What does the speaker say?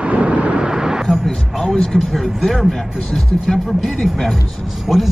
Companies always compare their mattresses to Tempur-Pedic mattresses. What is